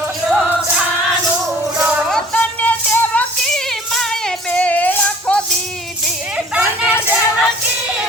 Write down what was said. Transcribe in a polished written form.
કાનુડો. તને દેવકી માએ બે આંખો દીધી. તને દેવકી.